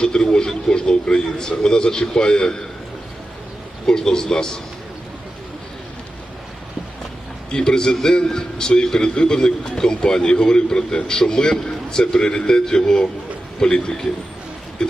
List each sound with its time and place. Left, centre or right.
0.0 s a man's voice: left
3.8 s a man's voice: left
7.5 s a man's voice: left